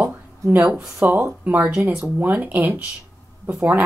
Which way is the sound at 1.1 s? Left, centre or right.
Right.